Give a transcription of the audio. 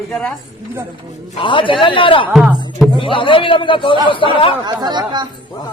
ఆ చెల్లెల్లారా, మీరు అదే విధముగా తోలుకొస్తారా? సరే అక్క.